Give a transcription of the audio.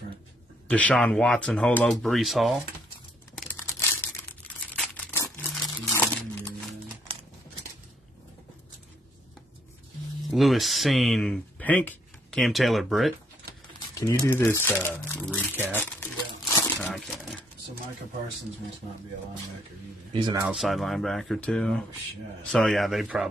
Deshaun Watson Holo, Breece Hall. Lewis Cine Pink, Cam Taylor Britt. Can you do this recap? Yeah. Okay. So Micah Parsons must not be a linebacker either. He's an outside linebacker too. Oh, shit. So yeah, they probably.